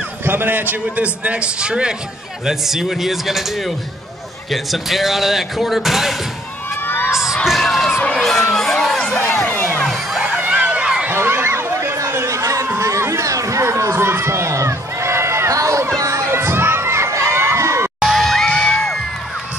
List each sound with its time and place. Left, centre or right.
0.2 s a man's voice: right; by 6.1 s centre
7.1 s crowd: centre
10.4 s a sound: right
11.1 s chatter: right
12.7 s a sound: right
16.0 s children shouting: right
18.0 s bang: centre